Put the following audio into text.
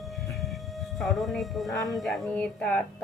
স্মরণে প্রণাম জানিয়ে তার।